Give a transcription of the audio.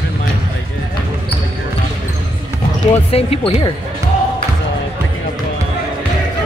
In mind, like your Well, it's same people here. So picking up.